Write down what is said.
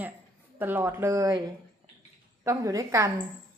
ตลอดเลย ต้องอยู่ด้วยกัน